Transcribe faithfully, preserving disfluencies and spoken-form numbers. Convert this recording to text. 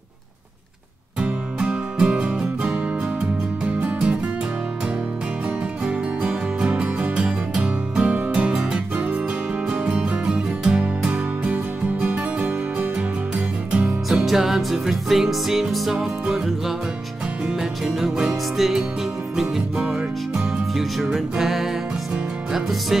Sometimes everything seems awkward and large. Imagine a Wednesday evening in March, future and past at the same.